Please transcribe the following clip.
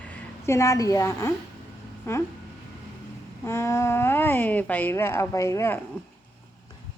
ชื่อนาเดียอะ ฮะ เอ้ยไปอีกแล้วเอาไปอีกแล้ว